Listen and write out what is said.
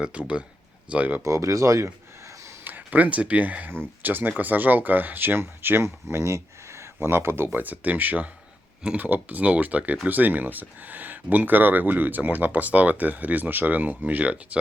Труби зайве пообрізаю. В принципі, часникосажалка, чим мені вона подобається? Тим, що, ну, знову ж таки, плюси і мінуси. Бункера регулюються, можна поставити різну ширину міжрядь. Це